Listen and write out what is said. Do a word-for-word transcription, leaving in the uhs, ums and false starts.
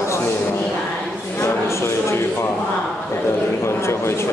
是你来，只要你说一句话，我的灵魂就会痊。